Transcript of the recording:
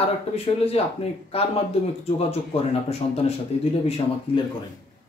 আর একটা বিষয় হলো যে আপনি কার মাধ্যমে যোগাযোগ করেন আপনার সন্তানের সাথে, এই দুইটা বিষয় আমার ক্লিয়ার করেন।